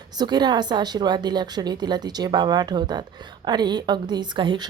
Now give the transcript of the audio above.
सुखी राहा असा आशीर्वाद दिल्या क्षणी तिला तिचे बाबा आठवतात आणि अगदीच काही.